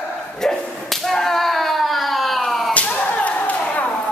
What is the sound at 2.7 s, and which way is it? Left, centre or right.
Whip, left.